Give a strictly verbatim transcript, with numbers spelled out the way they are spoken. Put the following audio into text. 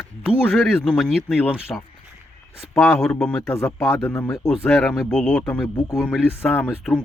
Дуже різноманітний ландшафт. З пагорбами та западинами, озерами, болотами, буковими лісами, струмками.